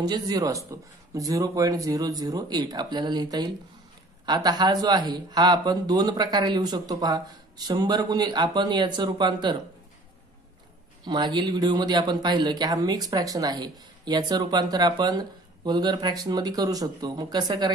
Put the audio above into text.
म्हणजे झिरो असतो. 0.008 आपल्याला लिहिता येईल. आता हा जो आहे हा आपण दोन प्रकारे लिहू शकतो. पहा, 100 गुणी आपण याचं रूपांतर मागील व्हिडिओमध्ये आपण पाहिलं की हा मिक्स फ्रॅक्शन आहे, याचं रूपांतर आपण वल्गर फ्रॅक्शन मध्ये करू शकतो. मग कसं करायचं?